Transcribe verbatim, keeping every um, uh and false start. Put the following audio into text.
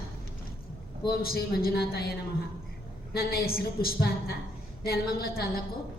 ಓಂ ಶ್ರೀ ಮಂಜುನಾಥಾಯ ನಮಃ. ನನ್ನ ಹೆಸರು ಪುಷ್ಪ ಅಂತ, ನೆಲಮಂಗಲ ತಾಲೂಕು.